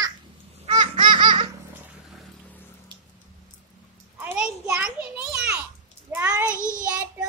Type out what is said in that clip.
अरे जाके नहीं आए, जा रही है तो।